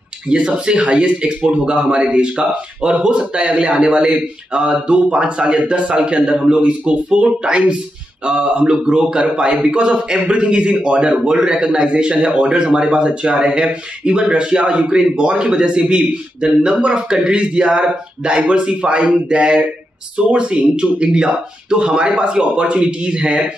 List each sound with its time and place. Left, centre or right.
0.3 s speech: right
0.7 s a man's voice: right
9.0 s a man's voice: right